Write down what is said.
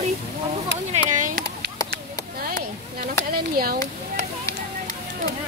Đi, con cứ vỗ như này này. Đấy, là nó sẽ lên nhiều.